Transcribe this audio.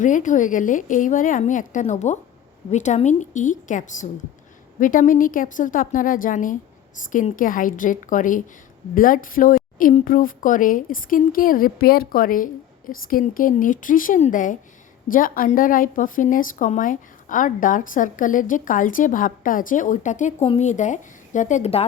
Great হয়ে গেলে এইবারে আমি একটা নেবো vitamin E capsule. Vitamin E capsule তো আপনারা জানেন, স্কিনকে হাইড্রেট করে, blood flow improve করে, স্কিনকে রিপেয়ার করে, স্কিনকে নিউট্রিশন দেয়, যা under eye puffiness কমায় আর ডার্ক সার্কেলের যে কালচে ভাবটা আছে ওইটাকে কমিয়ে দেয়, যাতে ডার্ক।